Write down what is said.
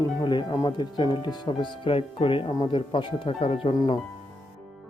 হলে আমাদের চ্যানেলটি সাবস্ক্রাইব করে আমাদের পাশে থাকার জন্য।